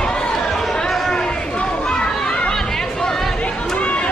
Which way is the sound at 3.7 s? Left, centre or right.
Left.